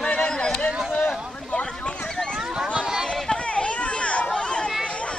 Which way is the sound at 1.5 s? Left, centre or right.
Left.